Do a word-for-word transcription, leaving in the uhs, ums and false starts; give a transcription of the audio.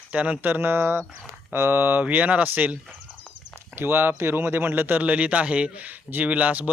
त्यानंतरनं V N R असेल किंवा पेरूमध्ये म्हटलं तर ललित आहे, जी विलास.